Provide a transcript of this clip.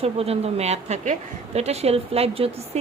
পর্যন্ত মেয়াদ থাকে। তো এটা শেলফ লাইফ যেহেতু।